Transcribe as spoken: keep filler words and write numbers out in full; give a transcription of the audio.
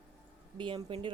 బియ్యం పిండి.